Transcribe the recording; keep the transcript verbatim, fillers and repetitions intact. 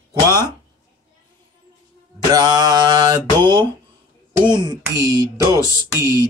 Cuadrado. Un y dos y.